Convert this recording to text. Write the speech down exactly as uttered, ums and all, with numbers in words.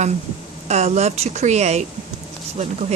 Uh, Love to Create. So let me go ahead.